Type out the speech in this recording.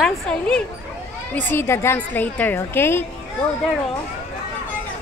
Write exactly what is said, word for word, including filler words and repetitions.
Dance, Eileen. We see the dance later, okay? Go there, oh.